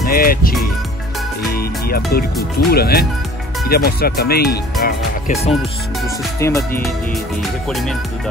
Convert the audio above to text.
Net e a floricultura, né? Queria mostrar também a questão do sistema de recolhimento.